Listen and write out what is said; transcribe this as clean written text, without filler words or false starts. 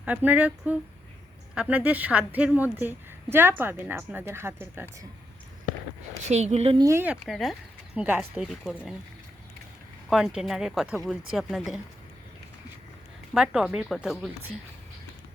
আপনারা খুব আপনাদের সাধ্যের মধ্যে যা পাবেন আপনাদের হাতের কাছে, সেইগুলো নিয়েই আপনারা গাছ তৈরি করবেন। কন্টেনারের কথা বলছি আপনাদের, বা টবের কথা বলছি।